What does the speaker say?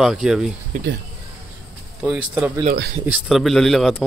बाकी है अभी, ठीक है। तो इस तरफ भी लड़ी लगाता हूँ।